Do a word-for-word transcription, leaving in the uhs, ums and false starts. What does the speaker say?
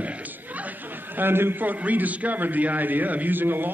And who, quote, rediscovered the idea of using a long